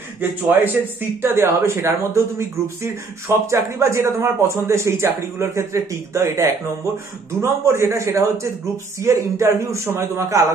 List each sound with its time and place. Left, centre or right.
0.2 s a man's voice: right